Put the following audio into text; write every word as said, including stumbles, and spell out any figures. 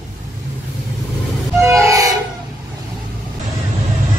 (no speech)